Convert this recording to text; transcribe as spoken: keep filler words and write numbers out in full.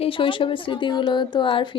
এই শৈশবের স্মৃতিগুলো তো আর।